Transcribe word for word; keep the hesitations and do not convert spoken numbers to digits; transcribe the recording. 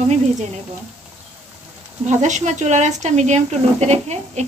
আমি ভেজে নেব। ভাজার সময় চুলার আঁচটা মিডিয়াম টু লোতে রেখে।